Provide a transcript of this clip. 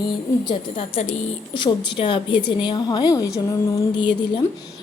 যাতে তাড়াতাড়ি সবজিটা ভেজে নেওয়া হয় ওই জন্য নুন দিয়ে দিলাম।